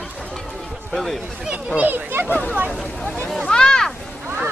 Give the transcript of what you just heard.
Пилип.